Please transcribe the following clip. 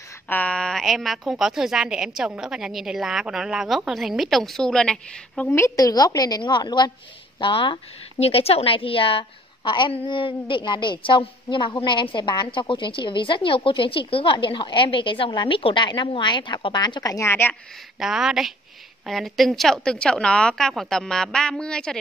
Em không có thời gian để em trồng nữa. Cả nhà nhìn thấy lá của nó, lá gốc nó thành mít đồng xu luôn này, nó mít từ gốc lên đến ngọn luôn. Đó, những cái chậu này thì em định là để trồng, nhưng mà hôm nay em sẽ bán cho cô chú anh chị, bởi vì rất nhiều cô chú anh chị cứ gọi điện hỏi em về cái dòng lá mít cổ đại năm ngoái em Thảo có bán cho cả nhà đấy ạ. Đó, đây. Từng chậu nó cao khoảng tầm 30 cho đến